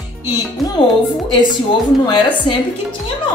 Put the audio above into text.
E um ovo, esse ovo não era sempre que tinha não.